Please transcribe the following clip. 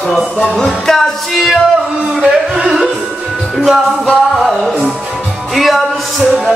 ちょっと昔を売れるナンバーやるせ。